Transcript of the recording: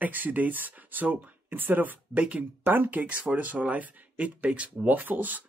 exudates. So instead of baking pancakes for the Solife, it bakes waffles.